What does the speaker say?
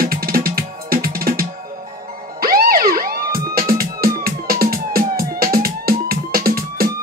(no speech)